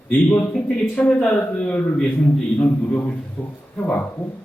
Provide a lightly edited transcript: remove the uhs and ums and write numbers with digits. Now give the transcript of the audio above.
네이버 생태계 참여자들을 위해서 이제 이런 노력을 계속 해왔고.